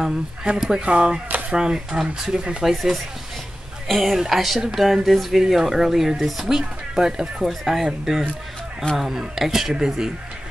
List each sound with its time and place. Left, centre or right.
0.0 s speech: centre
2.6 s speech: centre
5.4 s speech: centre
6.6 s speech: centre